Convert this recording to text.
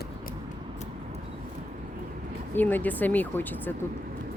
Іноді самі хочеться тут.